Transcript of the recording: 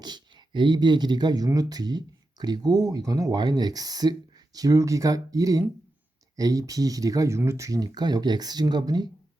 AB의 길이가 6루트 2, 그리고 이거는 y는 x, 기울기가 1인 AB 길이가 6루트 2니까 여기 x 증가분이